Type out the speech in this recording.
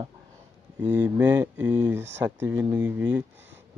E men, e sa k te vin rive.